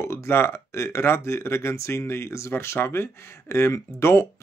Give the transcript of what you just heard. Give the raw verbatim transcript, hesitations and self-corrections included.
Dla Rady Regencyjnej z Warszawy do